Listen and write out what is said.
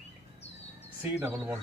C double bond.